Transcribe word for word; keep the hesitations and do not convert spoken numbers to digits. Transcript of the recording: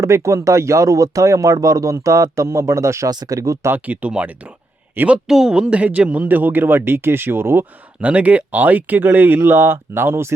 ಮಾಡಬೇಕು ಅಂತ ಯಾರು ಒತ್ತಾಯ ಮಾಡಬಾರದು ಅಂತ ತಮ್ಮ ಬಣದ ಶಾಸಕರಿಗೂ ತಾಕೀತು ಮಾಡಿದ್ರು. ಇವತ್ತು ಒಂದು ಹೆಜ್ಜೆ ಮುಂದೆ ಹೋಗಿರುವ D K she ಅವರು ನನಗೆ ಆಯ್ಕೆಗಳೇ ಇಲ್ಲ, ನಾನು.